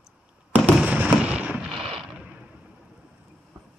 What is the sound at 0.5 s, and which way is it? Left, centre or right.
Fireworks, right.